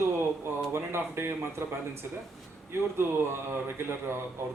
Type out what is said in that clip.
1.5 day ಮಾತ್ರ balance ಇದೆ. ಇವ್ರದ್ದು ರೆಗ್ಯುಲರ್ ಅವ್ರದ್ದು.